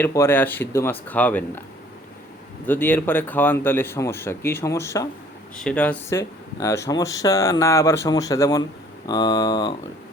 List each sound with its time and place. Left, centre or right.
0.0 s speech: centre
2.6 s speech: centre